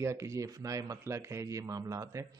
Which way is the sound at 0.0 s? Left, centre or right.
Right.